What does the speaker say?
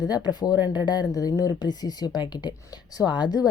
அப்புறம் 400 இருந்தது இன்னொரு ப்ரிசிசியோ பேக்கெட்டு. ஸோ அது.